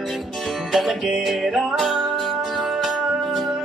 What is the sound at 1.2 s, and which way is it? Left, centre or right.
Music, centre.